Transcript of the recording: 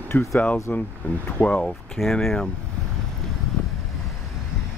2012 Can-Am.